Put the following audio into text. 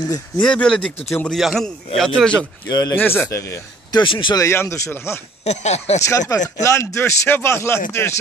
Niye böyle dik tutuyorsun bunu? Yakın yatıracak. Öyle Neyse. gösteriyor. Döşün şöyle yandır şöyle. Ha. Çıkartma. Lan döşe bak lan döşe.